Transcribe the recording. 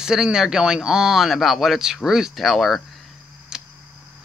Sitting there going on about what a truth teller.